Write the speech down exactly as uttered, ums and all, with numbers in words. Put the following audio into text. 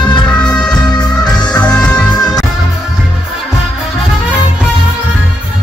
(no speech)